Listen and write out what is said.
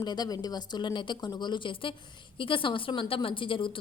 లేదా వెండి వస్తువులను అయితే కొనుగోలు చేస్తే ఇక సంవత్సరం అంతా మంచి జరుగుతుంది.